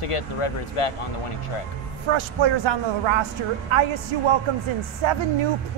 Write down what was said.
To get the Redbirds back on the winning track. Fresh players on the roster, ISU welcomes in 7 new